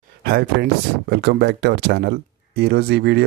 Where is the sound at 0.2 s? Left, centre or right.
Right.